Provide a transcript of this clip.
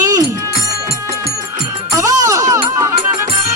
Aba.